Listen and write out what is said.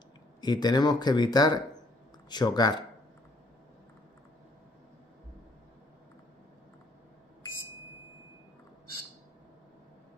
Y tenemos que evitar chocar.